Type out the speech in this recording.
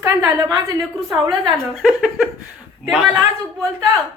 काय झालं, माझं लेकरू सावळं झालं. ते मला अजून बोलत.